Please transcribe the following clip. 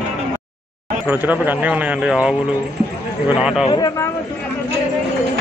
ఇక్కడ వచ్చేటప్పటికి అన్నీ ఉన్నాయండి, ఆవులు, ఇవి నాటావు.